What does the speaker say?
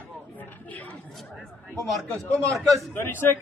Kom Marcus, kom Marcus. 30 seconds.